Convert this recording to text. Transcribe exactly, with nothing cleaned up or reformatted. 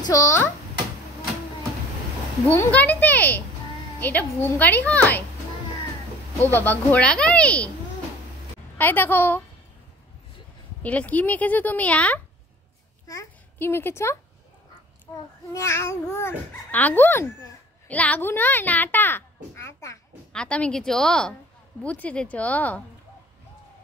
ভুম গাড়িতে? এটা ভুম গাড়ি হয়? ও বাবা, ঘোড়া গাড়ি। এই দেখো, এগুলো কি মেখেছো তুমি? আ কি মেখেছো? আগুন। আগুন? এগুলো আগুন হয় না আটা? আটা মেখেছো, বুঝ সেজেছো।